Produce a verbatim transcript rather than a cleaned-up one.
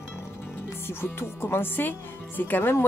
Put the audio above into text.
S'il faut tout recommencer, c'est quand même moins.